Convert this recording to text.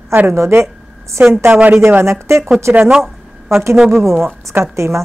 あるので、センター割りではなくてこちらの脇の部分を使っています。